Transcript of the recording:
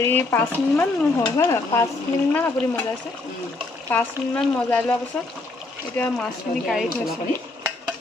5 মিনিটমান হ'ল হয় নহয়? 5 মিনিটমান আপুনি মজাইছে। 5 মিনিটমান মজাই লোৱাৰ পাছত এতিয়া মাছখিনি কাঢ়ি থৈছে।